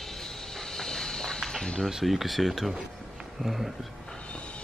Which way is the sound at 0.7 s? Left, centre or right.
Centre.